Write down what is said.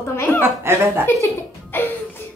Também é. É verdade.